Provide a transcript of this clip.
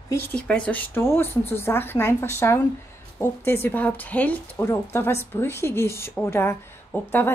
Wichtig bei so Stoß und so Sachen einfach schauen, ob das überhaupt hält oder ob da was brüchig ist oder ob da was.